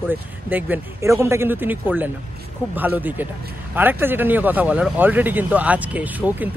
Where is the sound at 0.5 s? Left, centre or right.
Centre.